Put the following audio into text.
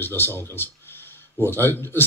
До самого конца. Вот. А